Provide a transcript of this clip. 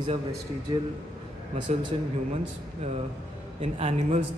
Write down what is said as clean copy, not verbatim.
These are vestigial muscles in humans. In animals,